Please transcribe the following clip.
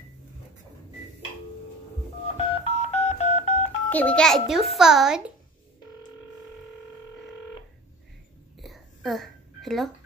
Okay, we got a new phone. Hello?